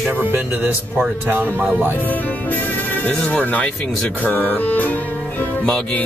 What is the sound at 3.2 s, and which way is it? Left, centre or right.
Speech, left.